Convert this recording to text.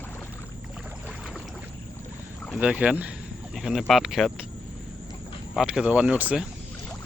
দেখেন এখানে পাট ক্ষেত, পাট ক্ষেতেও পানি উঠছে।